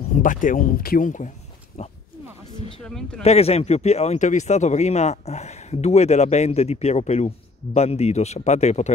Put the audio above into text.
Batte un chiunque? No. No, sinceramente non. Per esempio, ho intervistato prima due della band di Piero Pelù, Bandidos, a parte che